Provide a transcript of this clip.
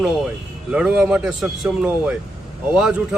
ન હોય, લડવા માટે સક્ષમ ન હોય, અવાજ ઉઠાવવા.